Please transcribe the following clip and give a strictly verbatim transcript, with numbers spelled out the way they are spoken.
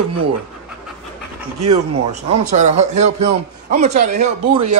More. And give more. So I'm gonna try to help him. I'm gonna try to help Buddha, y'all.